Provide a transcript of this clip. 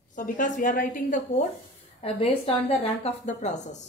So because we are writing the code based on the rank of the process.